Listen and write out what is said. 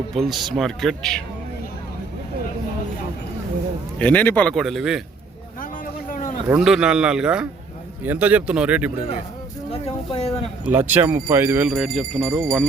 Bulls market. ఎన్నెన్ని పాలకోడలు ఇవి? 2 4 4. ఎంత చెప్తున్నావు రేట్ ఇప్పుడు ఇవి? 1,35,000 రేట్ చెప్తున్నారు. 1.